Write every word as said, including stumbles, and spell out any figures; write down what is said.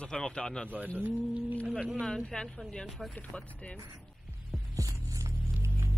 Auf einmal auf der anderen Seite. Er bleibt immer entfernt von dir und folgt dir trotzdem.